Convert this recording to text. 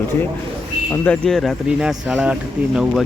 છે. અંદાજે રાત્રિના 8:30થી 9 વાગ્યા.